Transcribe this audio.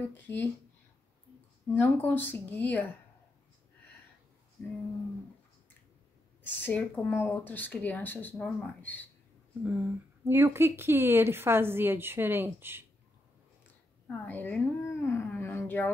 Que não conseguia ser como outras crianças normais. E o que que ele fazia diferente? Ah, ele não.